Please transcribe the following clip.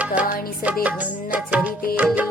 ಕಾಣಿಸದೆ ಹೊನ್ನ ಚರಿತೆಯಲಿ.